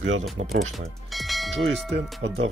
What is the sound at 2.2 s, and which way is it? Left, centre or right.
Speech, right.